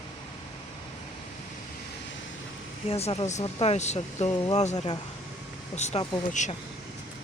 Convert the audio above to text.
Я зараз звертаюся до Лазаря Остаповича.